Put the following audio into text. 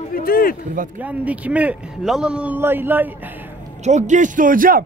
Bitir. Yendik mi? La la la lay lay. Çok geçti hocam.